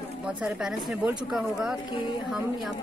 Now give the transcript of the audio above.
बहुत सारे पेरेंट्स ने बोल चुका होगा कि हम यहाँ।